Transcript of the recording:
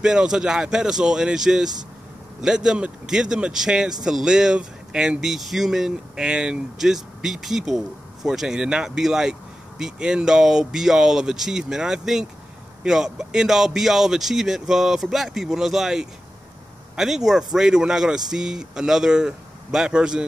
Been on such a high pedestal, and it's just let them, give them a chance to live and be human and just be people for a change and not be like the end all be all of achievement. And I think, you know, end all be all of achievement for black people. And it's like, I think we're afraid that we're not going to see another black person.